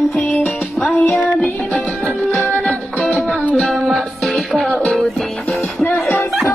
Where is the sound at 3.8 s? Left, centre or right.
Centre.